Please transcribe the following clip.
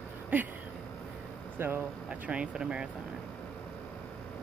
So I trained for the marathon.